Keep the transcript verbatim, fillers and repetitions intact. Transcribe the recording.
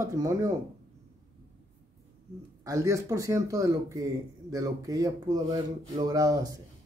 Patrimonio al diez por ciento de lo que, de lo que ella pudo haber logrado hacer.